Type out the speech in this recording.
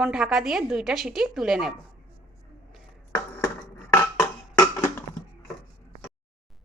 এখন ঢাকা দিয়ে দুইটা সিটি তুলে নেব।